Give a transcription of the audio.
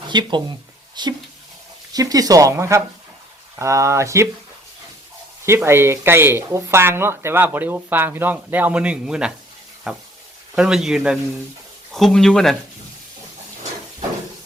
คลิปผมคลิปที่สองมั้งครับ คลิปไอ้ไก่อบฟางเนาะแต่ว่าบ่ได้อบฟางพี่น้องได้เอามาหนึ่งมื้อน่ะครับ เพิ่นมายืนนั่นคุมอยู่มื้อนั้น